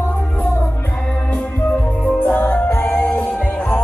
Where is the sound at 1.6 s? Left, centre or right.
Left.